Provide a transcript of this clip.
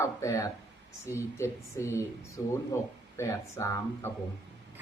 8 474 0683 ครับผม